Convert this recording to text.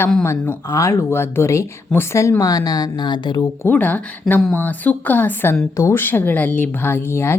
ತಮ್ಮನ್ನು ಆಳುವ ದೊರೆ ಮುಸಲ್ಮಾನನಾದರೂ ಕೂಡ ನಮ್ಮ ಸುಖ ಸಂತೋಷಗಳಲ್ಲಿ ಭಾಗಿಯಾಗಿ.